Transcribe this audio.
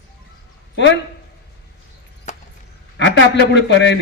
पण आता आपल्या पुढे पर्याय नाही.